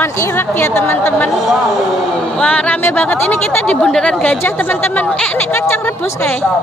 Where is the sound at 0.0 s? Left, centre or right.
Centre.